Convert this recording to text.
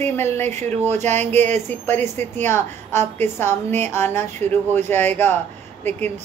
मिलने शुरू हो जाएंगे, ऐसी परिस्थितियां आपके सामने आना शुरू हो जाएगा। लेकिन।